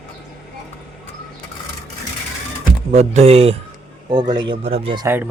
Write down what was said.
બધુંય ઓગળી ગયો બરફ જે સાઈડમાં.